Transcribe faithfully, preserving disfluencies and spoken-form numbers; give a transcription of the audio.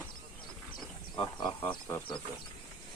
Ah ah ah ah ah.